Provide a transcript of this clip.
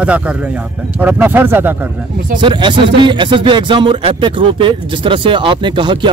अदा कर रहे हैं यहाँ पे और अपना फर्ज अदा कर रहे हैं। Sir, SSB exam और एपटेक रो पे जिस तरह से आपने कहा कि।